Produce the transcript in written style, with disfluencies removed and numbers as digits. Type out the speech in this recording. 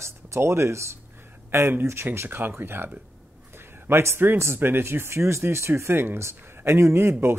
That's all it is. And you've changed a concrete habit. My experience has been if you fuse these two things, and you need both.